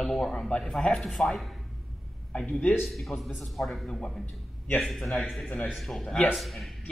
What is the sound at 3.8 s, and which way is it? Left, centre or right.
Speech, centre.